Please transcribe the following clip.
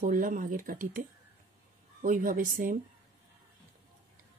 করলাম আগের কাঠিতে ওইভাবে সেম।